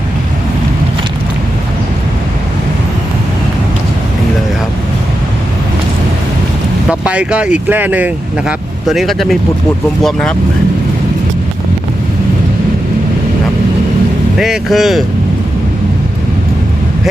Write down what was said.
นี่เลยครับ ต่อไปก็อีกแร่หนึ่งนะครับ ตัวนี้ก็จะมีปุดๆบวมๆนะครับ นี่คือ